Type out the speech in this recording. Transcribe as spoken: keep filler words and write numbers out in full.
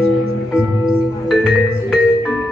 (no speech)